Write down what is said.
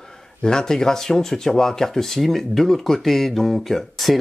L'intégration de ce tiroir à carte SIM. De l'autre côté, donc, c'est